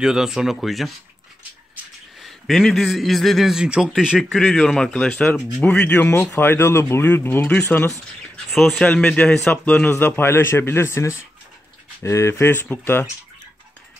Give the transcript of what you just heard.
Videodan sonra koyacağım. Beni izlediğiniz için çok teşekkür ediyorum arkadaşlar. Bu videomu faydalı bulduysanız sosyal medya hesaplarınızda paylaşabilirsiniz. Facebook'ta,